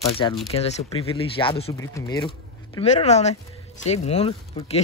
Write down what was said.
Rapaziada, o Luquinhas vai ser o privilegiado a subir primeiro. Primeiro não, né? Segundo, porque...